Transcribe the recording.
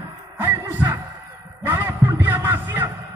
Hai Musa, walaupun dia maksiat,